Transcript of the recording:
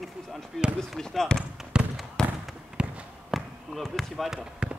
Fuß anspiele, dann bist du nicht da. Oder ein bisschen weiter.